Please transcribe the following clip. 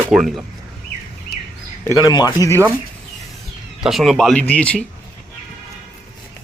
করে নিলাম। এখানে মাটি দিলাম, তার সঙ্গে বালি দিয়েছি।